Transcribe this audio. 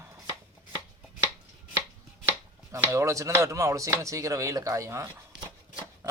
நம்ம எவ்வளோ சின்னதாக வெட்டுமோ அவ்வளோ சீக்கிரம் சீக்கிரம் வெயிலில் காயும்.